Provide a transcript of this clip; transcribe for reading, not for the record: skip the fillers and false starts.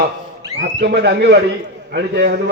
हातखंबा डांगेवाडी आणि जय हनुमान.